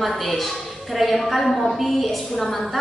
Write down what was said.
Mateix. Creiem que el MOPI és fonamental.